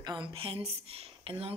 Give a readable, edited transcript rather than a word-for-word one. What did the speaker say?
pants and long.